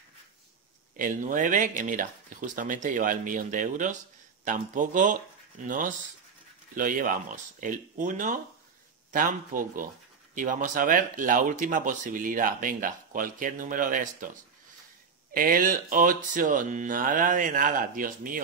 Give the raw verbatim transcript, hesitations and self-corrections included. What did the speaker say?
El nueve, que mira, que justamente lleva el millón de euros, tampoco nos lo llevamos. El uno tampoco. Y vamos a ver la última posibilidad. Venga, cualquier número de estos. El ocho, nada de nada, Dios mío.